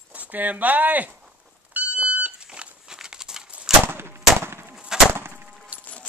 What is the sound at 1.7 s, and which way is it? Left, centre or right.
Smoke detector, right.